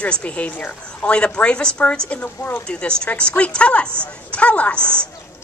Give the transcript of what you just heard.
Dangerous behavior. Only the bravest birds in the world do this trick. Squeak, tell us! Tell us!